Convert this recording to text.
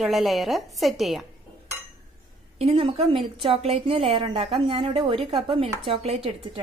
Layer set ചെയ്യാം. ഇനി നമുക്ക് മിൽക്ക് ചോക്ലേറ്റിന് ലെയർ ഉണ്ടാക്കാം. ഞാനിവിടെ 1 cup milk chocolate എടുത്തിട്ടുണ്ട്.